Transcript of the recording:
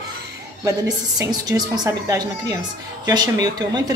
Vai dando esse senso de responsabilidade na criança. Já chamei o teu mãe,